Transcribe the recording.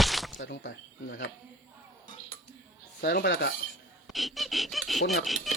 ใส่ลงไปนะครับ ใส่ลงไปแล้วก็ คนครับ